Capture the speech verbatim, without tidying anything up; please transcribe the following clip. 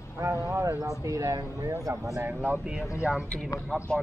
ถ้าเราตีแรงมันก็กลับมาแรง เราตีพยายามตีบังคับบอล